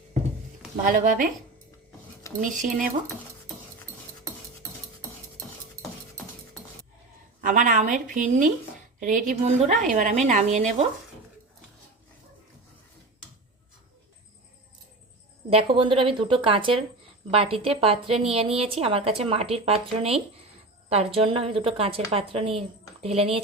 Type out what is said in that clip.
ভালোভাবে মিশিয়ে নেব। আমার আমের ফিরনি রেডি বন্ধুরা, এবার আমি নামিয়ে নেব। দেখো বন্ধুরা, আমি দুটো কাঁচের বাটিতে পাত্রে নিয়ে নিয়েছি। আমার কাছে মাটির পাত্র নেই, তার জন্য আমি দুটো কাঁচের পাত্র নিয়ে ঢেলে নিয়েছি।